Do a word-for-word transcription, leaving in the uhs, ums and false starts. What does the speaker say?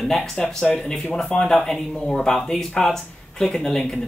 The next episode, and if you want to find out any more about these pads, click in the link in the